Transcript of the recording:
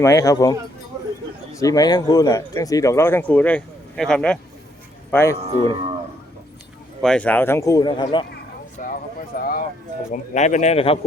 ไหมครับผม สีไหมทั้งคู่น่ะทั้งสีดอกเล้าทั้งคู่เลยนะครับนะ ไปคู่นี่ ควายสาวทั้งคู่นะครับเนาะ สาวครับสาว ครับผมไลฟ์ไปแน่เลยครับ